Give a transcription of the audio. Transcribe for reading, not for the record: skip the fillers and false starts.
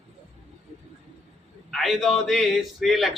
ఐదవది శ్రీలక్ష్మి.